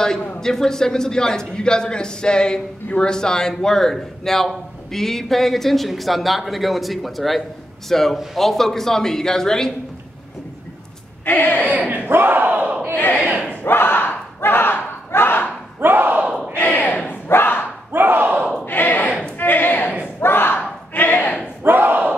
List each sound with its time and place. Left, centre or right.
0.4 s a man's voice: centre
11.2 s battle cry: left
11.6 s speech: right
12.1 s speech: right
12.9 s battle cry: left
15.8 s speech: right
16.5 s battle cry: left
17.9 s speech: right
18.7 s battle cry: left
20.2 s speech: left
21.6 s speech: right